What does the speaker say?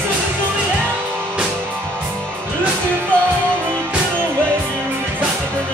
Looking for a getaway.